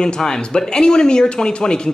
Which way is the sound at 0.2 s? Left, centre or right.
Left.